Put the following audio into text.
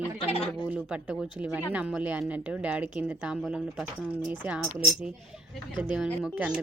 తంగేడు పూలు, పట్టకుచ్చులు ఇవన్నీ అమ్మలే అన్నట్టు. డాడీ కింద తాంబూలంలో పసుపు వేసి ఆకులేసి ఇట్లా దేవునికి మొక్కి అందరు.